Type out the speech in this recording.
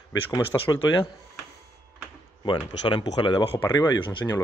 ¿Veis cómo está suelto ya? Bueno, pues ahora empujarle de abajo para arriba y os enseño lo